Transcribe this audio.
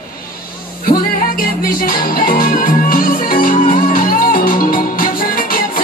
Who the hell give me champagne? I'm trying to get.